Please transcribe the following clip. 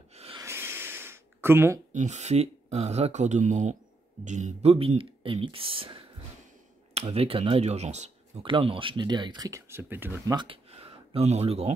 Comment on fait un raccordement d'une bobine MX avec un arrêt d'urgence? Donc là, on est en Schneider Electric, ça peut être une autre marque. Là, on est en Legrand.